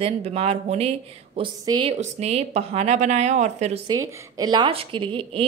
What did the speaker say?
दिन बीमार होने उससे उसने बहाना बनाया और फिर उसे इलाज के लिए।